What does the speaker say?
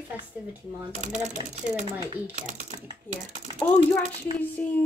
Festivity mods. I'm gonna put 2 in my e-chest. Yeah. Oh, you're actually using.